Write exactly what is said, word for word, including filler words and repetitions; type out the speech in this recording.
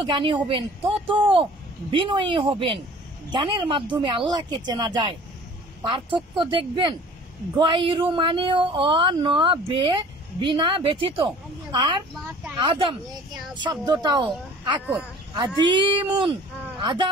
জ্ঞানী হবেন তত বিনয়ী হবেন। জ্ঞানের মাধ্যমে আল্লাহকে চেনা যায়। পার্থক্য দেখবেন, গয়রু মানেও অ ন বে বিনা ব্যতীত, আর আদম শব্দটাও আকর, আদিমুন আদম।